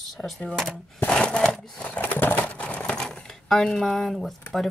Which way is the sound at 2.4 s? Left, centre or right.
Left.